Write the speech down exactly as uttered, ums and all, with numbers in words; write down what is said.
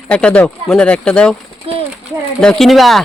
একটা দাও মনের, একটা দাও, দাও, কি নিবা?